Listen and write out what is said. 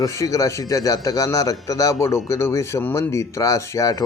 वृश्चिक राशीच्या जातकांना रक्तदाब व डोकेदुखी संबंधी त्रास या.